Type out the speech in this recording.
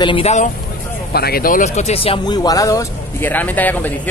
Limitado para que todos los coches sean muy igualados y que realmente haya competición.